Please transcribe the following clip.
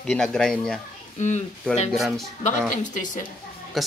Ginagrind niya. 12 grams. Bakit times 3, sir?